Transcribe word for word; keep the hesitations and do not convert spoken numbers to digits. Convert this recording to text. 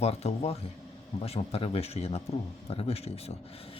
Варта уваги, бачимо, перевищує напругу, перевищує все.